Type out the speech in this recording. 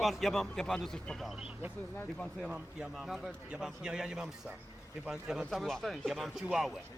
Ja panu coś pokażę. Wie pan co ja mam, ja nie mam psa. Wie pan, ja mam chihuahua.